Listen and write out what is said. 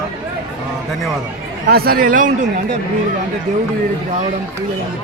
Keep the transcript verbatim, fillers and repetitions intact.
ఆ, ధన్యవాదాలు. ఆ, సార్, ఎలా ఉంటుంది అంటే మీరు అంటే దేవుడు వీడికి రావడం, పూజలు?